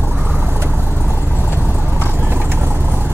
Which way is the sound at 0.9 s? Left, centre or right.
Left.